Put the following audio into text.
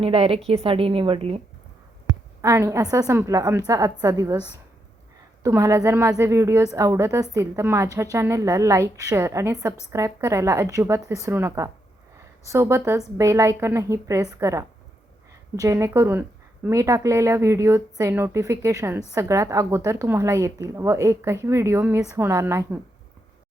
Direct ही साडी निवडली. आणि असा संपला आमचा आजचा दिवस. तुम्हाला जर माझे व्हिडिओज आवडत असतील तर माझ्या चॅनेलला लाईक, शेअर आणि सबस्क्राईब करायला अजिबात विसरू नका. सोबतच बेल आयकनही प्रेस करा, जेणेकरून मी टाकलेल्या व्हिडिओचे नोटिफिकेशन सगळ्यात अगोदर तुम्हाला येतील व एकही व्हिडिओ मिस होणार नाही.